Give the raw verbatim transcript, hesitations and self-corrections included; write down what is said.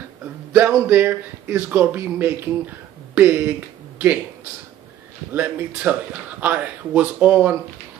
Down there is gonna be making big gains. Let me tell you, I was on.